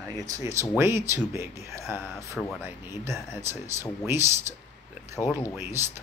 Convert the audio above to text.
It's way too big for what I need. It's a waste, total waste.